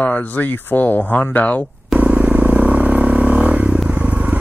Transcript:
RZ4 Hundo.